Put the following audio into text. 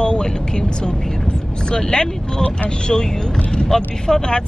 Were looking so beautiful. So let me go and show you, but before that,